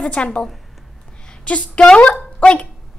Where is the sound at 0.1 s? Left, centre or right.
Left.